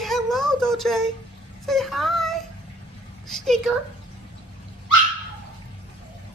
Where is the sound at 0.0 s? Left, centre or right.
Centre.